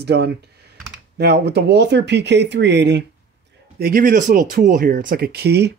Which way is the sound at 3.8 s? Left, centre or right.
Right.